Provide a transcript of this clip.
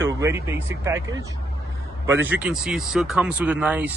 A very basic package, but as you can see, it still comes with a nice